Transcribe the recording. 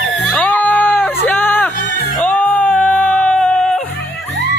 Oh, siya! Oh!